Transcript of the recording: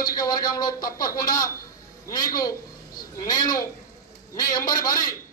నియోజకవర్గంలో తప్పకుండా మీకు నేను మీ ఎంబడి పడి.